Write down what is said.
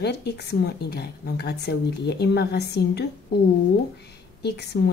غير x moins y. Donc غتساوي لي يا اما racine 2 ou x moins.